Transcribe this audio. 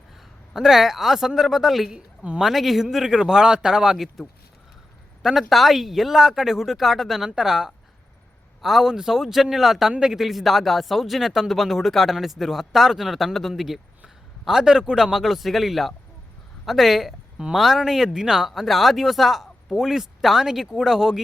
ಅಂದರೆ ಆ ಸಂದರ್ಭದಲ್ಲಿ ಮನೆಗೆ ಹಿಂದಿರುಗಲು ಬಹಳ ತಡವಾಗಿತ್ತು. ತನ್ನ ತಾಯಿ ಎಲ್ಲ ಕಡೆ ಹುಡುಕಾಟದ ನಂತರ ಆ ಒಂದು ಸೌಜನ್ಯಳ ತಂದೆಗೆ ತಿಳಿಸಿದಾಗ ಸೌಜನ್ಯ ತಂದು ಬಂದು ಹುಡುಕಾಟ ನಡೆಸಿದರು ಹತ್ತಾರು ಜನರ ತಂಡದೊಂದಿಗೆ. ಆದರೂ ಕೂಡ ಮಗಳು ಸಿಗಲಿಲ್ಲ. ಅಂದರೆ ಮಾರನೆಯ ದಿನ, ಅಂದರೆ ಆ ದಿವಸ ಪೊಲೀಸ್ ಠಾಣೆಗೆ ಕೂಡ ಹೋಗಿ.